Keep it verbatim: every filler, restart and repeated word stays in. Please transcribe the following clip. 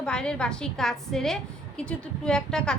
বাইরের বাসি কাজ সেরে কিছু টু একটা।